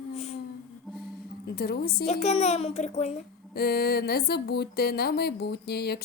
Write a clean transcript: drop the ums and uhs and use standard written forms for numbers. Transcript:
Друзі, Яке Немо прикольне. Не забудьте на майбутнє, якщо.